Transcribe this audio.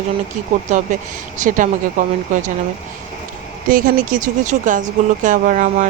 জন্য কি করতে হবে সেটা আমাকে কমেন্ট করে জানাবেন। তো এখানে কিছু কিছু গাছগুলোকে আবার আমার